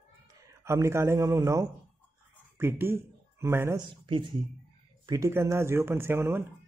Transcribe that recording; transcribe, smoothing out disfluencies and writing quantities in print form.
अब निकालेंगे हम लोग 9 PT minus PC। PT का अंदाज 0.71।